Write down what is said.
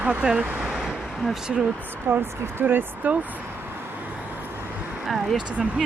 Hotel wśród polskich turystów. Jeszcze zamknięty.